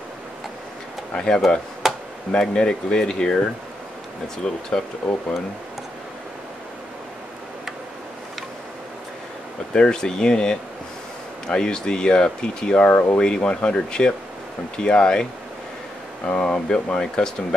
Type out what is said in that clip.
I have a magnetic lid here. It's a little tough to open. But there's the unit. I use the PTR 08100 chip from TI. Built my custom